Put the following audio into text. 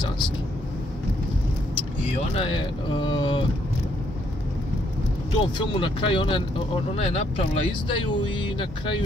I ona je u tom filmu na kraju ona je napravila izdaju i na kraju.